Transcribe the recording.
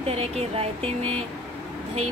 तरह के रायते में, दही।